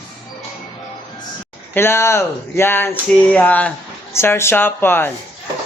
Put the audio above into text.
Hello, yan si Sir Chopin.